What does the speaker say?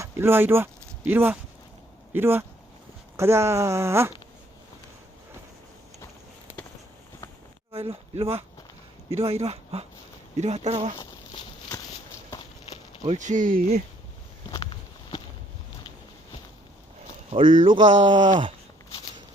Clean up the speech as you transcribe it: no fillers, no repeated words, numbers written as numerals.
일로 와, 이리 와, 이리 와, 이리 와. 가자. 일로, 일로 와. 이리 와, 이리 와. 이리 와, 따라와. 옳지. 얼로 가.